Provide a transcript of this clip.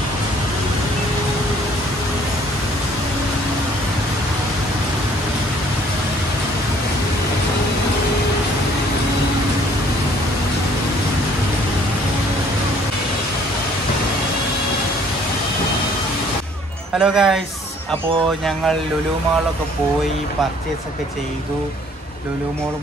Hello guys, അപ്പോൾ ഞങ്ങൾ ലുലു മാളൊക്കെ പോയി പർച്ചേസൊക്കെ ചെയ്തു. ലുലു മാൾ.